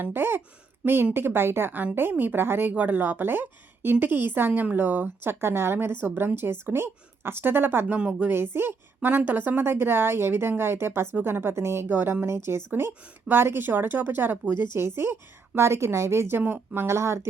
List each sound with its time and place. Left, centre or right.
0.0 s speech: right
7.9 s a woman's voice: centre
8.3 s speech: right
11.9 s speech: right
12.2 s speech: right
16.4 s speech: right
16.8 s speech: right